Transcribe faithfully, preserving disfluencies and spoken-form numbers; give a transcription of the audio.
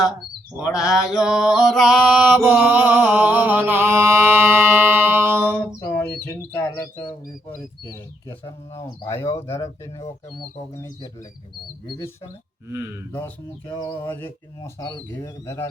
পড়ায় রাবণ। তো এঠিন তাহলে তো বিপরীত কে কেশন ভাইও ধরে পিনে ওকে মুখ অগ্নি কেটে লিখব বিভীষণে। হুম। দশ মুখে অজে কি মশাল ঘিয়ে ধরা।